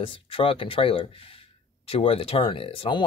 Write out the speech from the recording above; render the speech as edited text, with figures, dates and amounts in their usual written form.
truck and trailer, to where the turn is. And